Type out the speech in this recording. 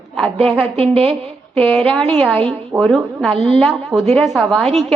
അദ്ദേഹത്തിന്റെ തേരാളിയായി ഒരു നല്ല കുതിര സവാരിക്കായി.